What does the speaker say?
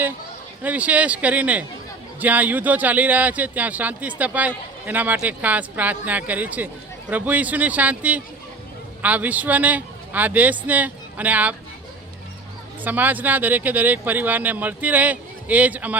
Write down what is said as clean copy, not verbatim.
અને વિશેષ કરીને જ્યાં યુદ્ધો ચાલી રહ્યા છે ત્યાં શાંતિ સ્થપાય એના માટે ખાસ પ્રાર્થના કરી છે. પ્રભુ ઈસુની શાંતિ આ વિશ્વને, આ દેશને અને આ સમાજના દરેકે દરેક પરિવારને મળતી રહે એ જ અમારી.